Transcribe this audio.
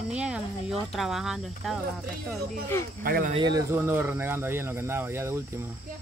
Yo trabajando estaba bajo todo el día. Ah, que la Nayeli estuvo anduvo renegando ahí en lo que andaba, ya de último.